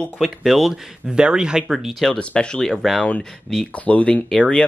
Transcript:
Quick build, very hyper detailed, especially around the clothing area.